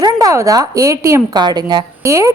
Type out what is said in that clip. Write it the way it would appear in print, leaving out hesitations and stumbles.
இரண்டாவதா ஏடிஎம் கார்டுங்க.